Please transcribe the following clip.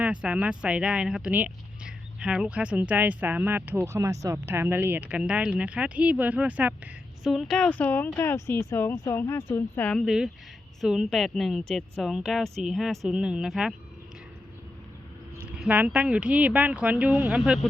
สามารถใส่ได้นะคะตัวนี้ หากลูกค้าสนใจสามารถโทรเข้ามาสอบถามรายละเอียดกันได้เลยนะคะ ที่เบอร์โทรศัพท์ 0929422503 หรือ 0817294501 นะคะ ร้านตั้งอยู่ที่บ้านขอนยุงอำเภอกุ